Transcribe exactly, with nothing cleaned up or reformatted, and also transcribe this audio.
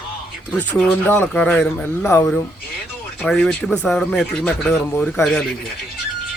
തൃശ്ശൂരിന്റെ ആൾക്കാരായാലും എല്ലാവരും പ്രൈവറ്റ് ബസ്സുകാരുടെ മേത്തേക്ക് മെക്കട് കയറുമ്പോൾ ഒരു കാര്യം ആലോചിക്കുക.